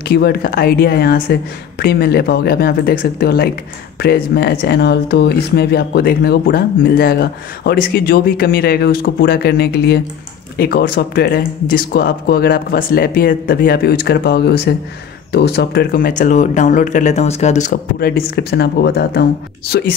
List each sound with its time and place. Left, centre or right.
0.1 s speech: left